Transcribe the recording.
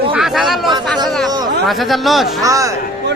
5,000 loss, 5,000। 5,000 loss.